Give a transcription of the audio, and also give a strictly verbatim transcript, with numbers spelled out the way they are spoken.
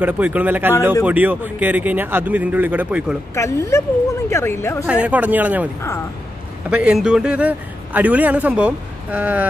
കൂടെ പോയിക്കോളും. വല്ല കല്ലോ പൊടിയോ കയറി കഴിഞ്ഞാൽ അതും ഇതിന്റെ ഉള്ളിൽ കൂടെ പോയിക്കോളും. കല്ല് പോകുമെന്ന് എനിക്കറിയില്ല, പക്ഷെ അങ്ങനെ കുടഞ്ഞു കളഞ്ഞാൽ മതി. അപ്പൊ എന്തുകൊണ്ട് ഇത് അടിപൊളിയാണ് സംഭവം.